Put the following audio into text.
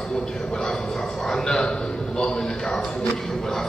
تحب العفو فاعف عنا. اللهم إنك عفو تحب العفو.